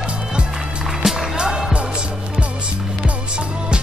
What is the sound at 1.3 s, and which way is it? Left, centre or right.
Music, centre.